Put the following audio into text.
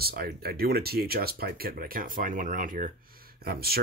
I do want a THS pipe kit, but I can't find one around here. I'm sure.